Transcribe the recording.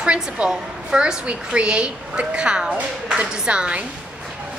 Principle, first we create the cow, the design.